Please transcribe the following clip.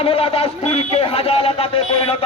দাসপুরকে হাজা এলাকাতে পরিণত।